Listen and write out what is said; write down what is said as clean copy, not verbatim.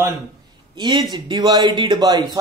1 is divided by.